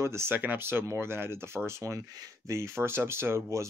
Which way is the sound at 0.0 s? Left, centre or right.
Right.